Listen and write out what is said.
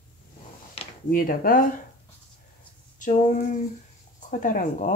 위에다가 좀 커다란 거.